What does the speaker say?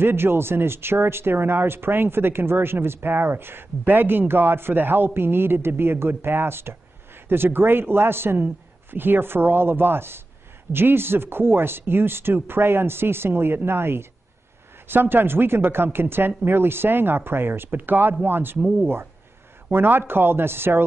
Vigils in his church there in ours, praying for the conversion of his parish, begging God for the help he needed to be a good pastor. There's a great lesson here for all of us. Jesus, of course, used to pray unceasingly at night. Sometimes we can become content merely saying our prayers, but God wants more. We're not called necessarily